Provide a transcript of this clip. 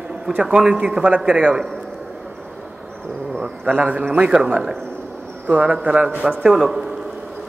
पूछा कौन इनकी कफालत करेगा भाई? तो तल्हा रज़ी मैं करूँगा अल्लाह। तो हज़रत तल्हा के पास थे वो लोग।